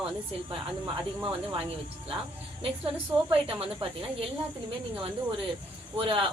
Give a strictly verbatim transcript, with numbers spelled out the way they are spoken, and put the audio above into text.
வந்து சேல் பண்ண அந்த அதிகமாக வந்து வாங்கி வச்சுக்கலாம். நெக்ஸ்ட் வந்து சோப் ஐட்டம் வந்து பார்த்தீங்கன்னா எல்லாத்துலேயுமே நீங்கள் வந்து ஒரு ஒரு.